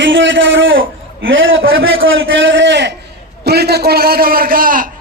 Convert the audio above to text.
ಹಿಂದುಳಿದವರು ಮೇಲೆ ಬರಬೇಕು ಅಂತ ಹೇಳಿದ್ರೆ ತುಳಿತಕ್ಕೊಳಗಾದ ವರ್ಗ.